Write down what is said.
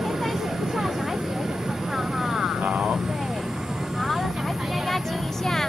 先暂时不下，小孩子有一点泡泡哈。好。对，好，让小孩子压压惊一下。